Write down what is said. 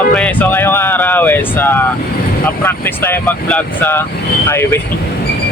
Pre, so ngayong araw is practice tayo mag-vlog sa highway.